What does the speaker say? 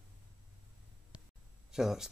So that's